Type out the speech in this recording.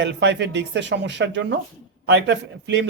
L5 এর ডিস্কের সমস্যার জন্য। আরেকটা ফিল্ম।